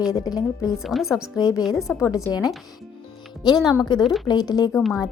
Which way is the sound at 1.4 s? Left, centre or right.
Left.